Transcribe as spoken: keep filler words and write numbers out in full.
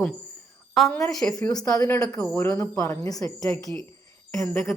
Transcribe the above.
അങ്ങനെ ഷെഫി ഉസ്താദിനോടൊക്കെ ഓരോന്ന് പറഞ്ഞ് സെറ്റാക്കി. എന്തൊക്കെ.